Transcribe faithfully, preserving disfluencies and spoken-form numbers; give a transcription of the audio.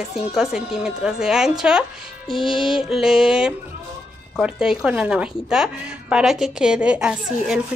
cinco centímetros de ancho y le corté con la navajita para que quede así el